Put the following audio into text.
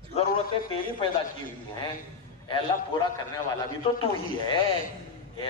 जरूरतें तेरी पैदा की हुई हैं, अल्लाह पूरा करने वाला भी तो तू ही है।